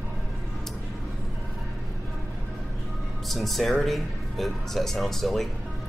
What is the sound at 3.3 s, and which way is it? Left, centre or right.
Speech, centre.